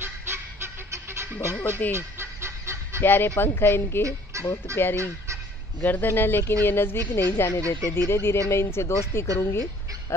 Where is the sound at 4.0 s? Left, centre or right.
Right.